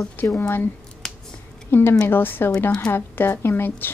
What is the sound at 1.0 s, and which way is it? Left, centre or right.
Finger snapping, centre.